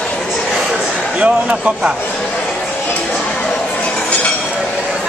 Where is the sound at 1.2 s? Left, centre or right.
Right.